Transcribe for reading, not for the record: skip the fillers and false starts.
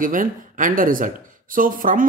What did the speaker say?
Given and the result. So from